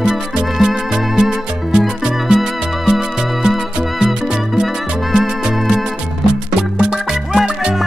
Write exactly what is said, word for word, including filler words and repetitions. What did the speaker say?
(no speech)